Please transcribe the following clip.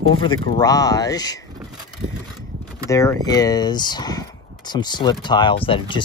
Over the garage, there is some slip tiles that have just